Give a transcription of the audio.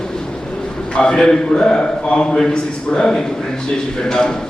Affidavit కూడా form 26 కూడా మీకు ప్రింట్ చేసి పెట్టాము.